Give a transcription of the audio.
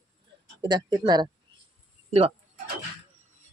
ఇదా తింటున్నారా? ఇదిగో.